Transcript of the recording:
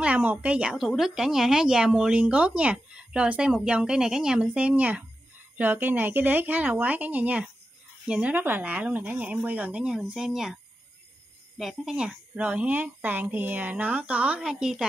Là một cây giảo Thủ Đức cả nhà ha, già mùa liền gốt nha. Rồi xây một vòng cây này cả nhà mình xem nha. Rồi cây này cái đế khá là quái cả nhà nha. Nhìn nó rất là lạ luôn nè cả nhà, em quay gần cả nhà mình xem nha. Đẹp đó cả nhà. Rồi ha, tàn thì nó có ha, chi tàn.